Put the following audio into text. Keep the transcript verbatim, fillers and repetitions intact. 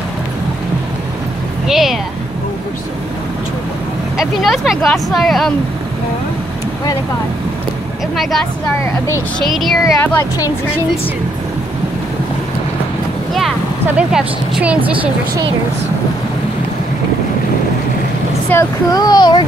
Yeah. If you notice, my glasses are, um, what are they called? If my glasses are a bit shadier, I have like transitions. Transitions. Yeah, so I basically have transitions or shaders. So cool. We're